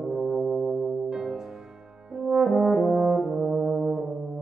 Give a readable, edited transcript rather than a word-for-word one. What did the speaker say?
(no speech)